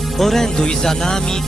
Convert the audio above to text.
Oręduj za nami.